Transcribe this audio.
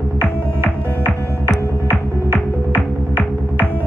(no speech)